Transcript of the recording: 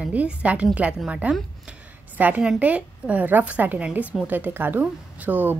అండి, satin cloth అనమాట. Satin అంటే రఫ్ సాటిన్ అండి, స్మూత్ అయితే కాదు. సో.